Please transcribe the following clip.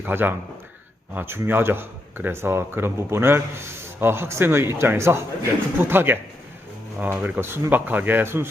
가장 중요하죠. 그래서 그런 부분을 학생의 입장에서 풋풋하게 그리고 순박하게.